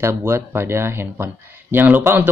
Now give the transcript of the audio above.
Kita buat pada handphone. Jangan lupa untuk